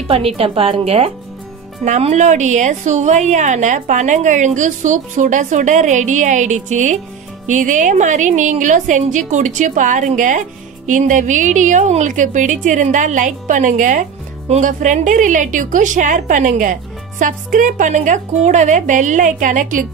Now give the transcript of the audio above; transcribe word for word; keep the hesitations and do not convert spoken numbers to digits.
பண்ணிட்டேன் பாருங்க. நம்மளுடைய சுவையான பனங்கிழங்கு சூப் சுட சுட ரெடி ஆயிடுச்சு. இதே மாதிரி நீங்களும் செஞ்சு குடிச்சு பாருங்க. இந்த வீடியோ உங்களுக்கு பிடிச்சிருந்தா லைக் பண்ணுங்க, உங்க ஃப்ரெண்டு ரிலேட்டிவ்க்கு ஷேர் பண்ணுங்க, சப்ஸ்கிரைப் பண்ணுங்க, கூடவே பெல் ஐக்கானை கிளிக்.